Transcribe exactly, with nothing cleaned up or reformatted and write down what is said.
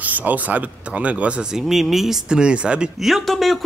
Sol, sabe? Tá um negócio assim meio, meio estranho, sabe? E eu tô meio